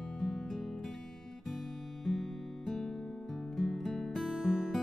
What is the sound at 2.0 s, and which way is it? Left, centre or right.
Music, centre.